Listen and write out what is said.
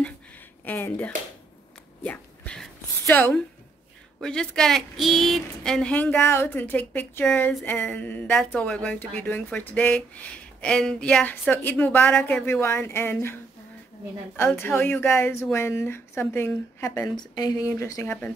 And yeah, so we're just gonna eat and hang out and take pictures, and that's all we're going to be doing for today. And yeah, so Eid Mubarak everyone, and I'll tell you guys when something happens, anything interesting happens.